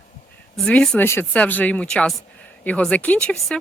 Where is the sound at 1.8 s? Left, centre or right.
Centre.